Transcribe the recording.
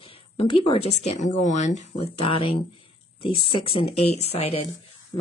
When people are just getting going with dotting these 6- and 8-sided